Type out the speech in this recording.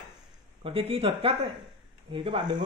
Còn cái kỹ thuật cắt ấy thì các bạn đừng có.